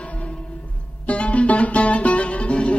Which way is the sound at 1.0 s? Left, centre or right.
Left.